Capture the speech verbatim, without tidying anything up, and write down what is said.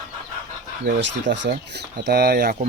व्यवस्थित असं. आता या.